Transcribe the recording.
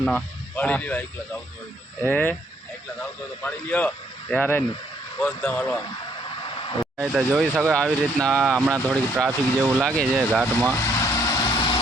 પાડી લ્યો, એકલા આવતો હોય તો. એ એકલા આવતો હોય તો પાડી લ્યો. ત્યારે તો જોઈ શકો આવી રીતના હમણાં થોડીક ટ્રાફિક જેવું લાગે છે ઘાટમાં.